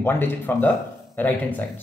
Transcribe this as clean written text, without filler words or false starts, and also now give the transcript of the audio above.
One digit from the right hand side.